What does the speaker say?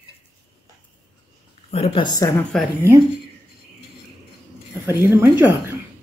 Agora passar na farinha, a farinha de mandioca.